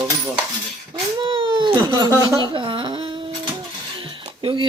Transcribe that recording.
먹은 것 같습니다. 어머, 우리 유민이가 여기.